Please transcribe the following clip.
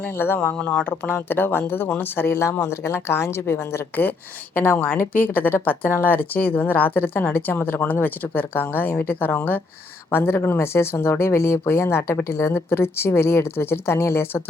ஆன்லைனில் தான் வாங்கணும். ஆர்டர் பண்ணால் தடவை வந்தது ஒன்றும் சரியில்லாமல் வந்திருக்கு. எல்லாம் காஞ்சி போய் வந்திருக்கு. ஏன்னா அவங்க அனுப்பி கிட்டத்தட்ட 10 நாளாக ஆயிடுச்சு. இது வந்து ராத்திரி தான் நடுச்சாமத்தில் கொண்டு வந்து வச்சுட்டு போயிருக்காங்க. என் வீட்டுக்காரவங்க வந்திருக்குன்னு மெசேஜ் வந்தோடய வெளியே போய் அந்த அட்டைப்பெட்டியிலேருந்து பிரித்து வெளியே எடுத்து வச்சுட்டு தண்ணியை லேசாக.